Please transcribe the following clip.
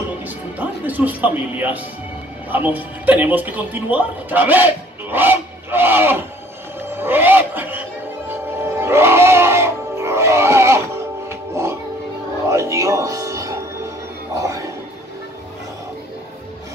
Disfrutar de sus familias. Vamos, tenemos que continuar. ¡Otra vez! ¡Ay, Dios! Ay.